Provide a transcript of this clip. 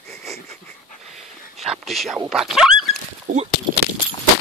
Ich hab dich erobert.